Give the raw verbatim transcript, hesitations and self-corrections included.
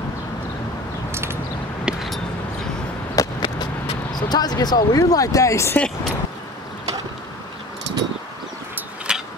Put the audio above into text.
Sometimes it gets all weird like that, you see.